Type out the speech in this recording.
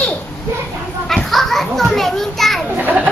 I called her so many times.